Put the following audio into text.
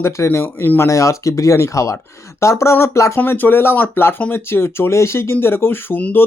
ট্রেনে মানে আজকে বিরিয়ানি খাওয়ার। তারপরে আমরা প্ল্যাটফর্মে চলে এলাম, আর প্ল্যাটফর্মে চলে এসেই কিন্তু এরকম সুন্দর।